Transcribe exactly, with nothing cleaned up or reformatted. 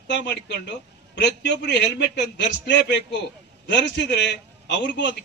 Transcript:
ಅರ್ಥ ಮಾಡಿಕೊಂಡು ಪ್ರತಿಯೊಬ್ಬರು ಹೆಲ್ಮೆಟ್ ಅನ್ನು ಧರಿಸಲೇಬೇಕು. ಧರಿಸಿದ್ರೆ ಅವ್ರಿಗೂ ಒಂದು.